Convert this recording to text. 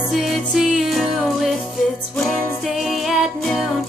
To you if it's Wednesday at noon.